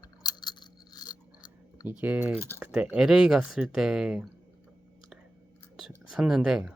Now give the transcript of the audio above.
이게 그때 LA 갔을 때 샀는데.